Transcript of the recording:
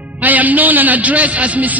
I am known and addressed as Mrs.